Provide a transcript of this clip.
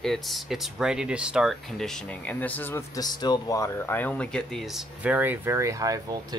It's ready to start conditioning, and this is with distilled water. I only get these very, very high voltage.